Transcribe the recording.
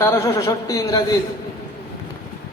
1866 ইংরাজিত।